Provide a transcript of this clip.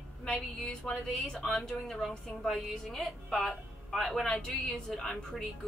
Maybe use one of these. I'm doing the wrong thing by using it, but when I do use it, I'm pretty good.